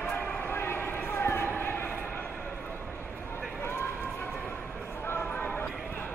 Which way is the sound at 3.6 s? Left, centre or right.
Left.